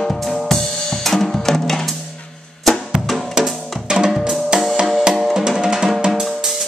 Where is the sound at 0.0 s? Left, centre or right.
Centre.